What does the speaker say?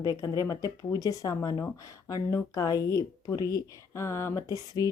ಬೇಕಂದರೆ ಮತ್ತು ಪೂಜೆ ಸಾಮಾನು, ಹಣ್ಣು, ಕಾಯಿ, ಪುರಿ ಮತ್ತು ಸ್ವೀಟ್.